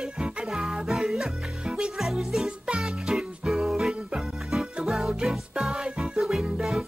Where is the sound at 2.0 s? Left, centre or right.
Centre.